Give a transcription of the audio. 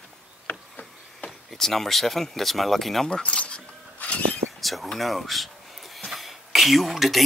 It's number 7, that's my lucky number. So who knows? Cue the